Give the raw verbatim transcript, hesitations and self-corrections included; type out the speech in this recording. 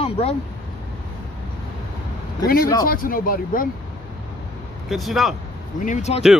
Bro. We didn't even talk to nobody, bro. Cut the shit off. We didn't even talk to Dude.